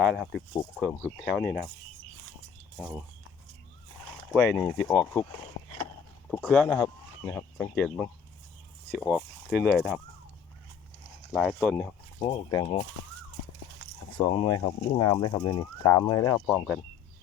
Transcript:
นะครับที่ปลูกเพิ่มคือแถวนี้นะครับ ครับผม กล้วยนี่สิออกทุก ทุกเครือนะครับนี่ครับ สังเกตเบ้าง สิออกเรื่อยๆนะครับ หลายต้นนะครับโอ้แตงโม สองหน่วยครับอู้งามเลยครับนี่สามหน่วยแล้วครับพร้อมกัน